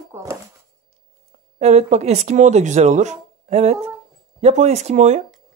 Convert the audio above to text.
Evet bak Eskimo da güzel olur. Evet. Yap o Eskimo'yu.